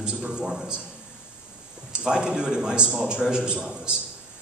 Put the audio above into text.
Of performance. If I can do it in my small treasurer's office,